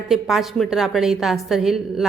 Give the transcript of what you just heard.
ते 5 मीटर आपल्याला इथं अस्तर हे.